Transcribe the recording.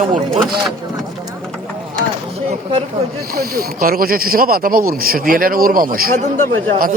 Vurmuş. Şey, karı koca çocuk. Karı koca çocuk ama adama vurmuş. Diğerlerine vurmamış. Kadın da bacağı. Kadın.